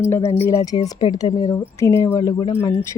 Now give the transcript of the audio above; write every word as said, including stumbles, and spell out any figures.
ఉండదండి. ఇలా చేసి పెడితే మీరు తినేవాళ్ళు కూడా మంచి.